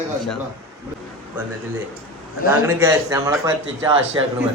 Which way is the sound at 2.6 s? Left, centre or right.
Centre.